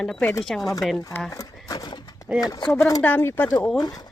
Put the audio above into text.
Na pwede siyang mabenta. Ayan, sobrang dami pa doon.